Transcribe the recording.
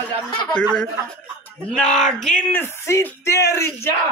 नागिन सी तेरी जा।